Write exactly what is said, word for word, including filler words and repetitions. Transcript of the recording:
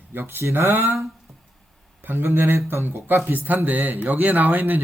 역시나 방금 전에 했던 것과 비슷한데 여기에 나와 있는.